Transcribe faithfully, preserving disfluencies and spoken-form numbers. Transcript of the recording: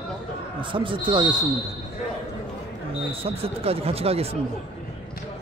삼 세트 가겠습니다. 삼 세트까지 같이 가겠습니다.